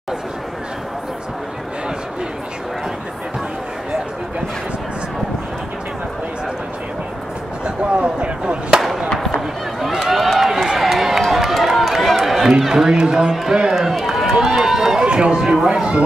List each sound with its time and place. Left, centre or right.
7.6 s a sound: right
10.0 s run: centre
12.4 s a sound: centre
12.9 s a man's voice: centre
13.7 s run: centre
15.0 s speech: right